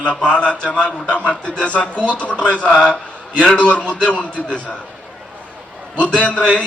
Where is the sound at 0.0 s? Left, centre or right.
Left.